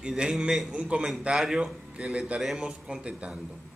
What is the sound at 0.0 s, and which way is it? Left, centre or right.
Speech, centre.